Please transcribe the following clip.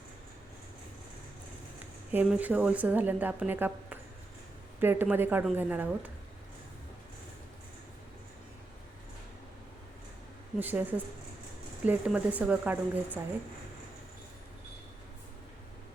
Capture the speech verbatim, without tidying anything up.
हे मिश्रण ओलसर झाल्यानंतर आपण एका प्लेटमध्ये काढून घेणार आहोत. मिश्रण असं प्लेटमध्ये सगळं काढून घ्यायचं आहे.